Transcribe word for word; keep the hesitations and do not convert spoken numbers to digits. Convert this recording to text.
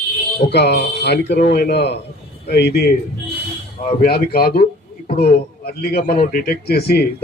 ఒక హానికరమైన ఇది ఆ, వ్యాధి కాదు. ఇప్పుడు అర్లీగా మనం డిటెక్ట్ చేసి.